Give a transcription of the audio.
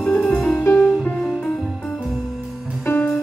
(no speech)